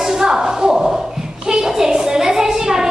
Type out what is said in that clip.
수가 없고 KTX는 3시간이.